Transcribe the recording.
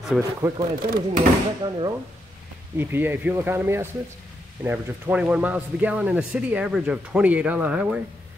So with a quick glance, anything you want to check on your own. EPA fuel economy estimates, an average of 21 miles to the gallon and a city average of 28 on the highway.